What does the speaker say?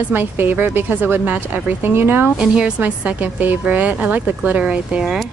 Is my favorite because it would match everything, you know. And here's my second favorite. I like the glitter right there.